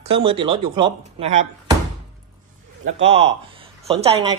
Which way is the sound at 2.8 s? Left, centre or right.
Right.